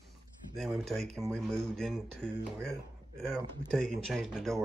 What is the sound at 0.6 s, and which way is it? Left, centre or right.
Speech, centre.